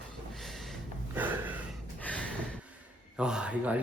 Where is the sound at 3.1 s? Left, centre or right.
Centre.